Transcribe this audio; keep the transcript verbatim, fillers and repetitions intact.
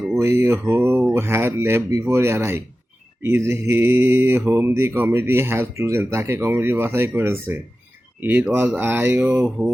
We who had left before arrive. Is he whom the committee has chosen. তাকে committee বাছাই করেছে। It was I who.